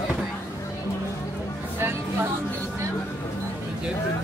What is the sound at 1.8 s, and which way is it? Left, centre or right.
Music, right.